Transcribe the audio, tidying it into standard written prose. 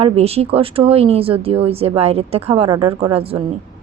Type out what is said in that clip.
আর বেশি কষ্ট হয়নি যদিও ওই যে বাইরের থেকে খাবার অর্ডার করার জন্যে।